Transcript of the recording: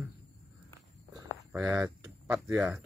Supaya cepat ya.